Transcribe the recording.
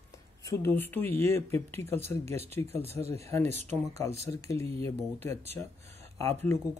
सो दोस्तों, ये peptic ulcer, gastric ulcer and stomach ulcer के लिए ये बहुत ही अच्छा। आप लोगों को।